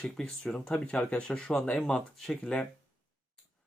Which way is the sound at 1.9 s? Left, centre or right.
Centre.